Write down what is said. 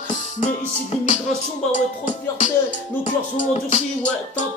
Mais ici de l'immigration, bah ouais, trop de fierté. Nos cœurs sont endurcis, ouais, t'as.